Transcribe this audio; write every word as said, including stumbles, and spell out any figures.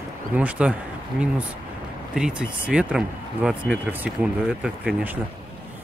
Потому что минус тридцать с ветром двадцать метров в секунду, это, конечно,